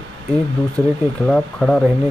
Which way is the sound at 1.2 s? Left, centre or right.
Centre.